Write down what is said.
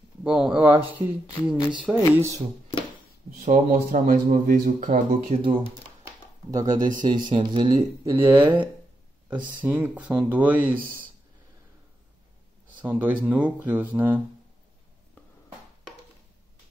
Bom, eu acho que de início é isso. Só mostrar mais uma vez o cabo aqui do HD600. Ele é assim, são dois núcleos, né?